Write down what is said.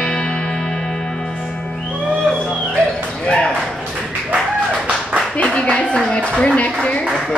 Thank you guys so much. We're Nektar.